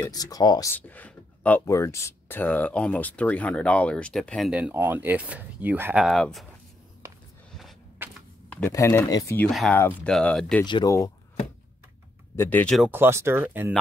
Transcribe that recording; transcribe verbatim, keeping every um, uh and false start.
Its cost upwards to almost three hundred dollars, depending on if you have depending if you have the digital the digital cluster and